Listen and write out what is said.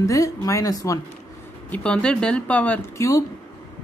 வந்து -1. இப்போ வந்து del power cube.